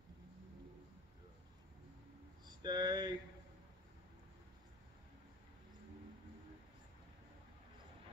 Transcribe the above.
Stay.